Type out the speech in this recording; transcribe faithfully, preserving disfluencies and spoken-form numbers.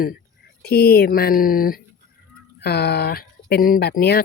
ที่มัน เอ่อเป็นแบบนี้